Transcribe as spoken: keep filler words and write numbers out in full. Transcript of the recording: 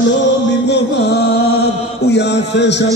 שלום במרומיו, הוא יעשה שלום.